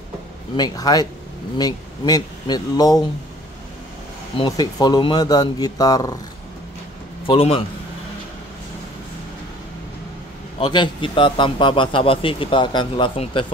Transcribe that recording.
Mic high, mic mid, mid low, musik volume, dan gitar volume. Oke, kita tanpa basa-basi, kita akan langsung tes.